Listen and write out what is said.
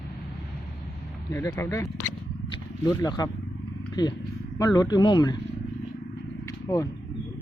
เดี๋ยวนะครับเด้อ หลุดแล้วครับ พี่มันหลุดอยู่มุมนี่ โอ้ย